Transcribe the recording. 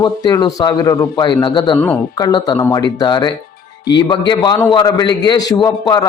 67,000 ರೂಪಾಯಿ ನಗದನ್ನು ಕಳ್ಳತನ ಮಾಡಿದ್ದಾರೆ. ಈ ಬಗ್ಗೆ ಭಾನುವಾರ ಬೆಳಿಗ್ಗೆ ಶಿವಪ್ಪ.